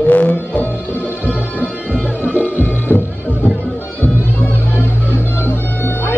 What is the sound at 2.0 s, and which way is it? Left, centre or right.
Music, left.